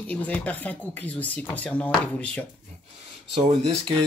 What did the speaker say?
Et vous avez parfum cookies aussi concernant Evolution. So in this case.